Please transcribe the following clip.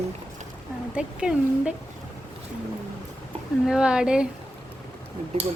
അതൊക്കെ ഉണ്ട്. എന്താ പാട്? അടിപൊളി.